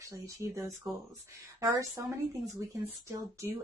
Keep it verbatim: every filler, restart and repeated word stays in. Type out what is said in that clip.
Actually achieve those goals. There are so many things we can still do.